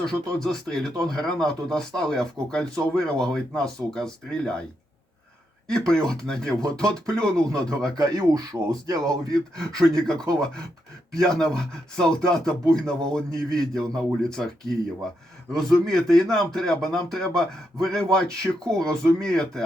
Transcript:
Что тот застрелит. Он гранату достал, эфку, кольцо вырвал, говорит: "На, сука, стреляй". И прет на него. Тот плюнул на дурака и ушел. Сделал вид, что никакого пьяного солдата буйного он не видел на улицах Києва. Розумієте, і нам треба виривати чеку, розумієте?